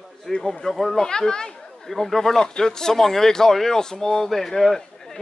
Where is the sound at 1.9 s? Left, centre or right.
Centre.